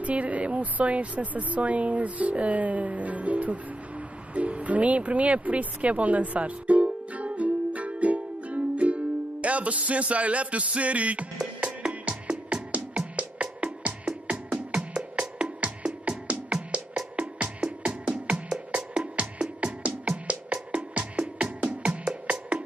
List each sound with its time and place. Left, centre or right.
0.0 s speech: right
4.3 s music: right
14.7 s music: right
18.9 s music: right